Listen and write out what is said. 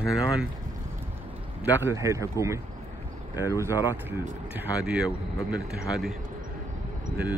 إحنا الآن داخل الحي الحكومي، الوزارات الاتحادية والمبنى الاتحادي.